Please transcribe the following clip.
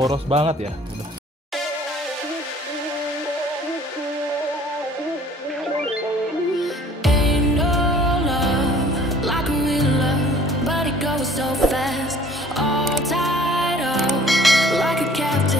Boros banget ya. Udah. Ain't no love like a real love, but it goes so fast. All tied up like a captive.